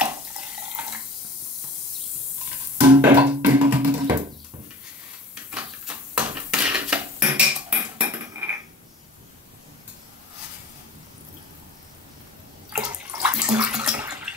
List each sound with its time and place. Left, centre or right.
2.9 s music: centre
5.3 s a sound: centre
12.7 s bathtub: centre